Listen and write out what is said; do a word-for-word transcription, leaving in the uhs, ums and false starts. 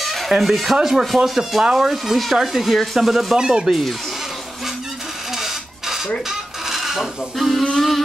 And because we're close to flowers, we start to hear some of the bumblebees.